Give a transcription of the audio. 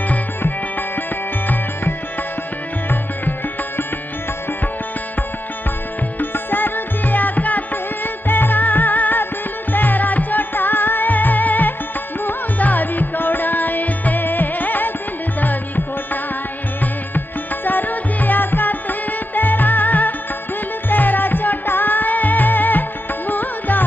सरू जिहा कद तेरा, दिल तेरा छोटा ए, मूंह दा बी कौड़ा ए ते दिल दा बी खोटा ए। सरू जिहा कद तेरा, दिल तेरा छोटा ए, मूंह दा।